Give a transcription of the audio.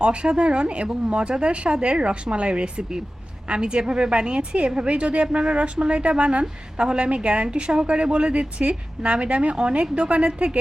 অসাধারণ এবং মজাদার স্বাদের রসমালাই রেসিপি। আমি যেভাবে বানিয়েছি এভাবেই যদি আপনারা রসমালাইটা বানান তাহলে আমি গ্যারান্টি সহকারে বলে দিচ্ছি, নামি দামি অনেক দোকানের থেকে।